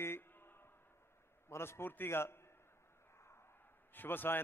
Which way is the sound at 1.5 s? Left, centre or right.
Left.